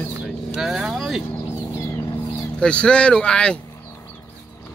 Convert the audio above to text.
ត្រីស្រែហើយ ត្រីស្រែនោះឯង។